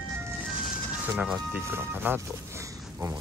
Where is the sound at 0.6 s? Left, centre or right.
Centre.